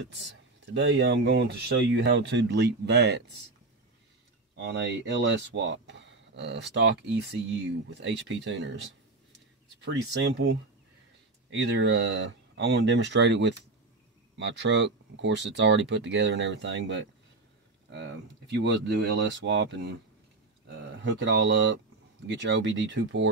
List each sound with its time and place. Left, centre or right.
0.7 s speech: right
4.6 s speech: right
9.8 s speech: right
21.0 s speech: right